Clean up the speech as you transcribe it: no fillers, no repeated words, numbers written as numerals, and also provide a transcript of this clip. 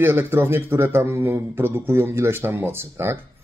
Elektrownie, które tam produkują ileś tam mocy, tak?